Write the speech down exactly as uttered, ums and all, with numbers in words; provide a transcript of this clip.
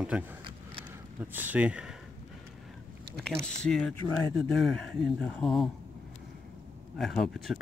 Something. Let's see. We can see it right there in the hole. I hope it's a